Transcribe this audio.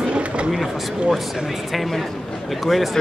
Arena for sports and entertainment, the greatest.